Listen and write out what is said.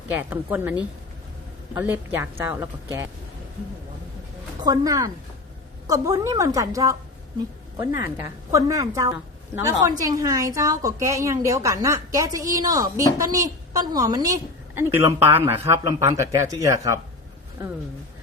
แกะตรงก้นมันนี่ เอาเล็บหยักเจ้า แล้วก็แกะ คนน่านก็บ่นนี่เหมือนกั๋นเจ้า นี่ คนน่านกะ คนน่านเจ้า เนาะ น้อง แล้วคนเจียงฮายเจ้าก็แกะอย่างเดียวกั๋นนะ แกะจาอี้เนาะ บีบต้นนี่ ต้นหัวมันนี่ อันนี้ ตี้ลำปางนะครับ ลำปางก็แกะจาเอี้ยครับ เออ